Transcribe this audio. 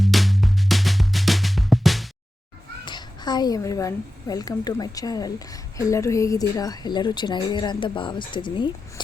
Hi everyone, welcome to my channel. ಎಲ್ಲರೂ ಹೇಗಿದ್ದೀರಾ? ಎಲ್ಲರೂ ಚೆನ್ನಾಗಿದ್ದೀರಾ ಅಂತ ಭಾವಿಸ್ತಿದ್ದೀನಿ.